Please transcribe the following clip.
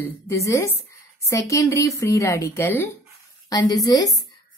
This is secondary free radical and this is